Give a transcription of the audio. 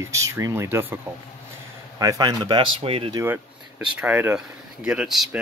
Extremely difficult. I find the best way to do it is try to get it spinning.